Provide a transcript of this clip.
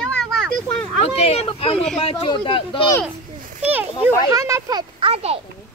This one, I Okay, I'm gonna bite your dog. Here, you have my pet all day.